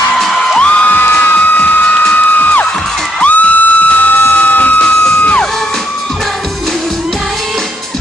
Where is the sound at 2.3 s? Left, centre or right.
Left.